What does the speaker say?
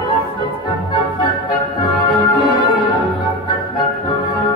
(no speech)